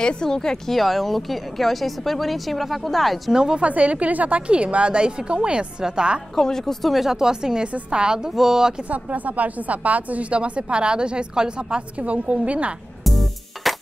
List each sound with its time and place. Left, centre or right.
0.0 s speech: centre
0.7 s a woman's voice: centre
3.3 s a woman's voice: centre
3.6 s a woman's voice: right
6.3 s a woman's voice: centre
8.8 s a woman's voice: right
12.0 s a woman's voice: right
13.0 s music: centre